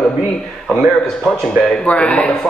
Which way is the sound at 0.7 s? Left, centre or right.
Centre.